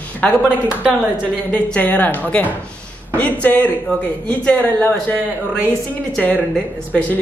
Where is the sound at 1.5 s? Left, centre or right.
Left.